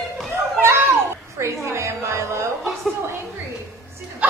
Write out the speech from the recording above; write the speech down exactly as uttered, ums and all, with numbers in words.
Wow! Crazy man Milo. He's so angry. See the